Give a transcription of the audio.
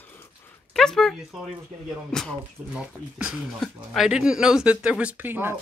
Casper! You thought he was going to get on the couch but not eat the peanuts, right? I didn't know that there was peanuts.